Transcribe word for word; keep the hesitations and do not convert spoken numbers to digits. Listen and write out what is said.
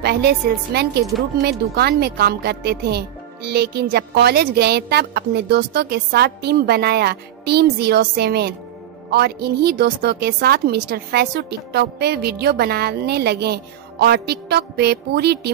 पहले सेल्समैन के ग्रुप में दुकान में काम करते थे, लेकिन जब कॉलेज गए तब अपने दोस्तों के साथ टीम बनाया, team zero seven, और इन्हीं दोस्तों के साथ मिस्टर फैसू टिकटॉक पे वीडियो बनाने लगे और टिकटॉक पे पूरी टीम।